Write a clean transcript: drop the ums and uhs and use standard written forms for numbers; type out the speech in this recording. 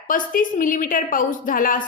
35 millimetre पाऊस झाला.